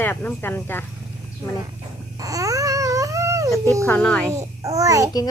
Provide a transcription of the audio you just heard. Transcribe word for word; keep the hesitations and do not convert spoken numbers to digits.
บๆน้ำกันจ้ะ มาเนี่ย กระติบข้าวหน่อย โอ้ย กิน.